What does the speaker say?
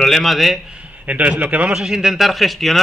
Problema de... Entonces, lo que vamos es intentar gestionar.